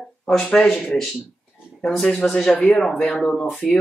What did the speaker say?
aos pés de Krishna. Eu não sei se vocês já viram, vendo no filme.